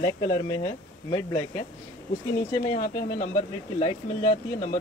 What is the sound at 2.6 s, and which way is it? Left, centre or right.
Speech, left.